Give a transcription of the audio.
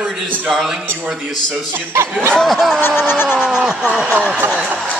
It is, darling, you are the associate producer.